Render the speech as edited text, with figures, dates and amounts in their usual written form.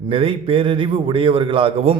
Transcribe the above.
நிறை பேரறிவு உடையவர்களாகவும்.